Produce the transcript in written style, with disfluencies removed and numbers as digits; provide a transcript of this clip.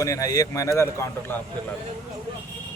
कोणी नाही. एक महिना झाला काउंटरला फिरला.